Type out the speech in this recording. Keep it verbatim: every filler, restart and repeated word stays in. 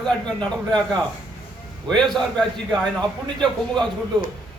దాటి మీద నడవలేక వైఎస్ఆర్ బ్యాచ్కి ఆయన అప్పటి నుంచే కొమ్ము కాసుకుంటూ.